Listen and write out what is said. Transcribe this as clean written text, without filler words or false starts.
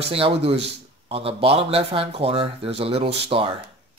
First thing I would do is on the bottom left hand corner, there's a little star.